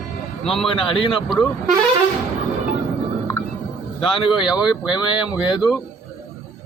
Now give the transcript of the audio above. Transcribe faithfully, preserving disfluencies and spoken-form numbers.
మమ్మల్ని అడిగినప్పుడు దానిలో ఎవరి ప్రమేయం లేదు.